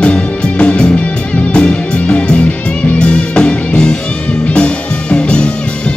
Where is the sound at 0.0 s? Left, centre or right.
Left.